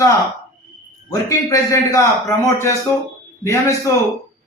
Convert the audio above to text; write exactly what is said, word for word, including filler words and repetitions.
Working ప్రెసిడెంట్గా promote చేస్తూ, నియమిస్తూ.